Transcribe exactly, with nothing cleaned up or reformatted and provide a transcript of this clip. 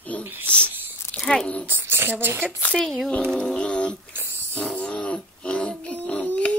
Hi. Nobody could see you.